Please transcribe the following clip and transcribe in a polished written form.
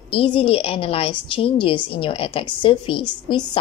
Easily analyze changes in your attack surface with